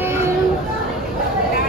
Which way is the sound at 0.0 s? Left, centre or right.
Centre.